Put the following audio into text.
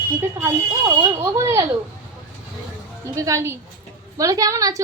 মুখে কালি, ও কোথায় গেল? মুখে কালি। বলো কেমন আছো?